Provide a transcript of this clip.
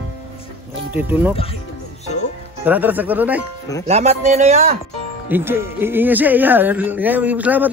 Ito tunok. Tara, tara, sakto na. Salamat nino ya. Iya siya, iya. Salamat.